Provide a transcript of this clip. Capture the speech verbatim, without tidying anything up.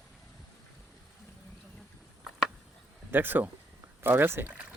দেখছো পাওয়া গেছে?